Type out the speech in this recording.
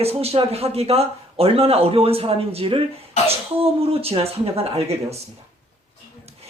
성실하게 하기가 얼마나 어려운 사람인지를 처음으로 지난 3년간 알게 되었습니다.